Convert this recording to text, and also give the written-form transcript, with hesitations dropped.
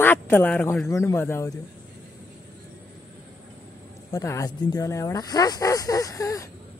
लाएर खस्नु पनि मजा आउँथ्यो। म त हाँसिदिन्थेँ होला यहाँबाट।